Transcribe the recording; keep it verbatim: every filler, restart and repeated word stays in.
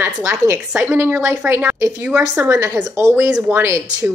That's lacking excitement in your life right now, if you are someone that has always wanted to